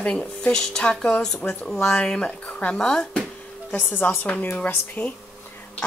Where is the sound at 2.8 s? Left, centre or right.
Centre.